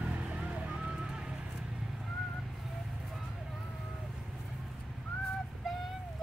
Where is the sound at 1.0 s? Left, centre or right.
Centre.